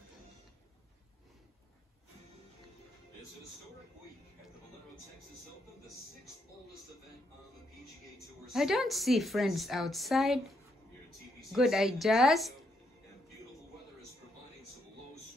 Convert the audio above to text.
I don't see friends outside. Good, I just.